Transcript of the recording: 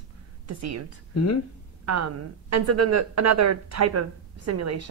deceived. Mm-hmm. And so then another type of simulation.